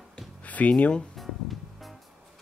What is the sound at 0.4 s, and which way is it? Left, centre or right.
Speech, left.